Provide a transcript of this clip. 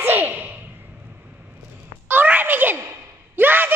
All right, Megan. You have.